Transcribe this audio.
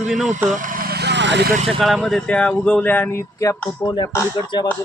नव्हतं. अलीकडच्या काळामध्ये त्या उगवल्या आणि इतक्या फुफवल्या पलीकडच्या बाजूला.